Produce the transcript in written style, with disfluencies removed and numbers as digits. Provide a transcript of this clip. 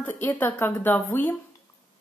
Это когда вы